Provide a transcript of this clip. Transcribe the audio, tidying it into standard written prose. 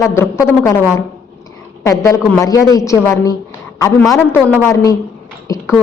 దృక్పథము కలవారు. పెద్దలకు మర్యాద ఇచ్చేవారిని, అభిమానంతో ఉన్నవారిని ఎక్కువ.